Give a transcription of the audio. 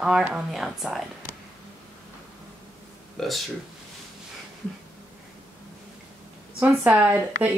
Are on the outside. That's true. This one said that.